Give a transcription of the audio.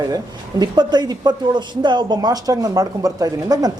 ಇದೆ. ಒಂದು 25-27 ವರ್ಷದಿಂದ ಒಬ್ಬ ಮಾಸ್ಟರಾಗಿ ನಾನು ಮಾಡ್ಕೊಂಡು ಬರ್ತಾ ಇದ್ದೀನಿ ಅಂದಾಗ ನಾನು.